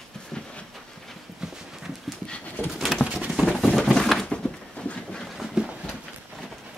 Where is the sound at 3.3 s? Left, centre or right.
Centre.